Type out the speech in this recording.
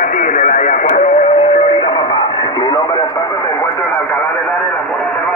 De la EA4 Florida Papá. Mi nombre es Paco, me encuentro en Alcalá de Henares, la Reserva.